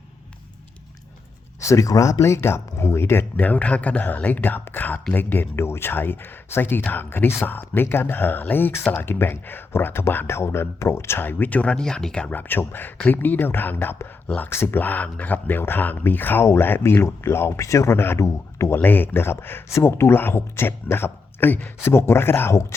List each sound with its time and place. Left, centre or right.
1.6 s speech: left; by 12.3 s centre
12.3 s speech: left